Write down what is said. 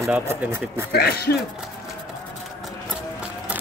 Dapat yang eksekusi.